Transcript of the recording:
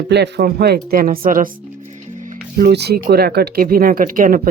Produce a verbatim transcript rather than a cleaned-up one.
Platform હોય તેને સરસ લૂછી, કોરા કટકે, ભીના કટકે અને.